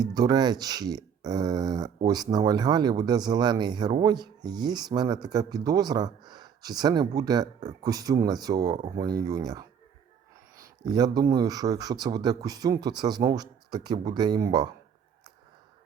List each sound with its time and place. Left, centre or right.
0.0 s speech: centre
10.8 s speech: centre